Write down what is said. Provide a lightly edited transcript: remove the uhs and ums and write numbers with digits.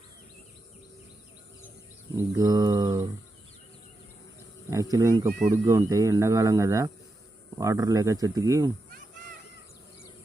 Go యాక్చువల్గా ఇంకా పొడుగ్గా ఉంటాయి, ఎండాకాలం కదా, వాటర్ లేక చెట్టుకి.